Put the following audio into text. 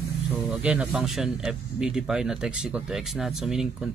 So again, a function f be defined at x equal to x naught. So meaning